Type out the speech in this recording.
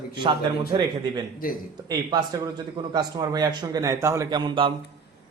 সাধ্যের মধ্যে রেখে দিবেন। জি জি। তো এই পাঁচটা গরু যদি কোনো কাস্টমার ভাই একসঙ্গে নেয় তাহলে কেমন দাম?